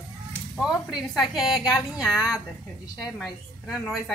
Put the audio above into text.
Ô, primo, isso aqui é galinhada. Eu disse, é, mas pra nós.